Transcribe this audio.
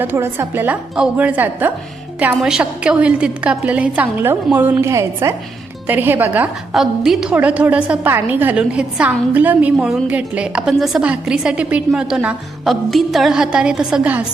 थोडंसं आपल्याला अवघड जातं, त्यामुळे शक्य होईल तितकं आपल्याला हे चांगलं मळून घ्यायचं आहे. तर हे बघा, अगदी थोडं थोडंसं पाणी घालून हे चांगलं मी मळून घेतले. आपण जसं भाकरीसाठी पीठ मळतो ना, अगदी तळहाताने तसं घास.